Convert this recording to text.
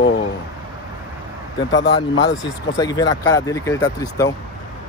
Tentar dar uma animada, vocês conseguem ver na cara dele que ele tá tristão.